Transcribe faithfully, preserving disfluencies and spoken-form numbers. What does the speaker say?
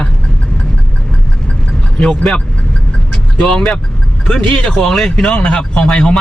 ยกแบบ ยองแบบพื้นที่เจ้าของเลยพี่น้องนะครับของไผของมัน